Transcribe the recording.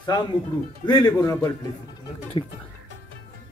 سام وکړو، ویلې به ورنه بل پلیس. ټیک ده.